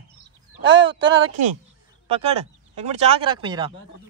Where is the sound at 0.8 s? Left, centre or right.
Centre.